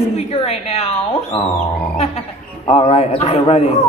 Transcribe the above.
Squeaker right now. Oh. All right, I think they're ready.